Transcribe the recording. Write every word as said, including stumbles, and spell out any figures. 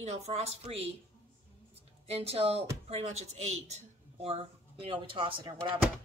You know, frost free until pretty much it's ate, or, you know, we toss it or whatever.